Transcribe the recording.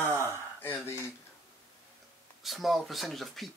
And the small percentage of people.